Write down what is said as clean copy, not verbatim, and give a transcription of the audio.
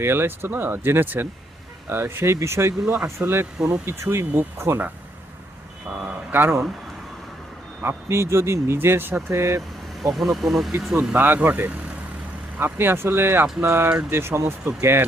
Realise তো না, জেনেছেন, সেই বিষয়গুলো আসলে কোনো কিছুই মুখ্য না। কারণ আপনি যদি নিজের সাথে কখনো কোনো কিছু না ঘটে, আপনি আসলে আপনার যে সমস্ত জ্ঞান।